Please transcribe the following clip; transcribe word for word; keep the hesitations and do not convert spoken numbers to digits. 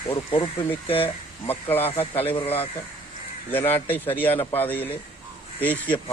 ஒரு பொறுப்புமிக்க மக்களாக, தலைவர்களாக இந்த நாட்டை சரியான பாதையிலே தேசிய.